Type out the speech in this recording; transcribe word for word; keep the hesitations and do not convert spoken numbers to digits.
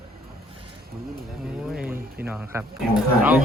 โอ้ยพี่น้องครับ เอา